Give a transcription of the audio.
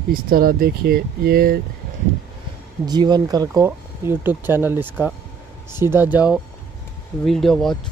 इस तरह देखिए, ये जीवन कर को यूट्यूब चैनल, इसका सीधा जाओ, वीडियो वॉच।